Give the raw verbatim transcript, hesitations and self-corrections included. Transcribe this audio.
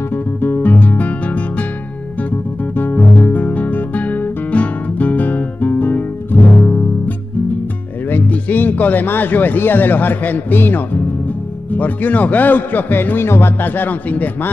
El veinticinco de mayo es Día de los Argentinos, porque unos gauchos genuinos batallaron sin desmayo.